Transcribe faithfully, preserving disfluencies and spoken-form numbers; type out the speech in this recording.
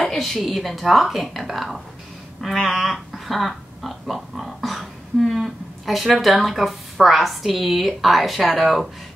What is she even talking about? I should have done like a frosty eyeshadow.